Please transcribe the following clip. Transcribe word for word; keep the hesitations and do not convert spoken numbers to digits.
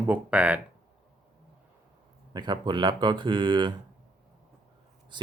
บวกแปด นะครับ ผลลัพธ์ก็คือ